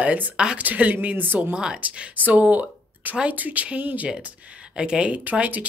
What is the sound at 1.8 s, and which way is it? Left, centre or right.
Speech, right.